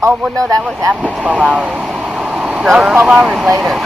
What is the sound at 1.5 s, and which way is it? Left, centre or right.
Vehicle, centre.